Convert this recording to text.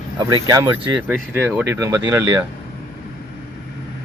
அப்படியே கேம் வச்சு பேசிட்டு ஓட்டிட்டு இருக்கோம் பார்த்தீங்களா இல்லையா?